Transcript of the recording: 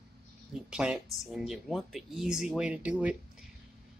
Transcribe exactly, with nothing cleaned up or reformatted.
your plants and you want the easy way to do it,